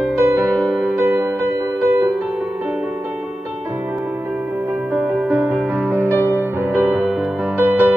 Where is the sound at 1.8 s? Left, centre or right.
Right.